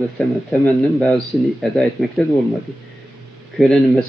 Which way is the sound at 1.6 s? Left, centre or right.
Centre.